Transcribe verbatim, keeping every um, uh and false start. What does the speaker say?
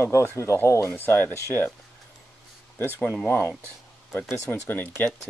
Will go through the hole in the side of the ship. This one won't, but this one's gonna get to